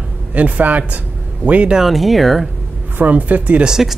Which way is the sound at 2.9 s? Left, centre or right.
Right.